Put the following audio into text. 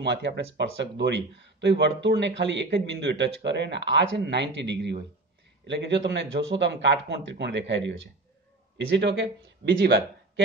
માંથી આપણે સ્પર્શક દોરી તો એ વર્તુળને ખાલી એક જ બિંદુએ ટચ કરે અને આ છે 90 ડિગ્રી હોય. એટલે કે જો તમને જોશો તો આમ કાટકોણ ત્રિકોણ દેખાઈ રહ્યો છે. Is it okay? બીજી વાત કે